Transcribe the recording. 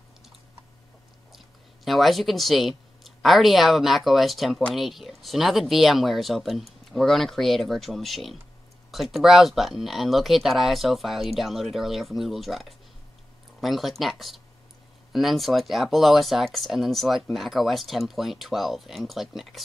Now, as you can see, I already have a macOS 10.8 here. So now that VMware is open, we're going to create a virtual machine. Click the Browse button and locate that ISO file you downloaded earlier from Google Drive. Then click Next. And then select Apple OS X and then select macOS 10.12 and click Next.